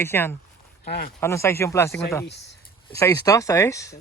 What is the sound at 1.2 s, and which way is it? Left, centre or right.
Speech, centre.